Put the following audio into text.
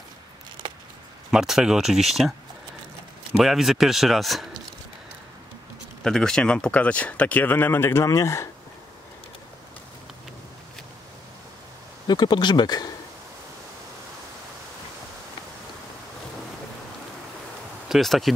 Martwego oczywiście. Bo ja widzę pierwszy raz. Dlatego chciałem wam pokazać taki ewenement jak dla mnie. Zwykły podgrzybek. To jest taki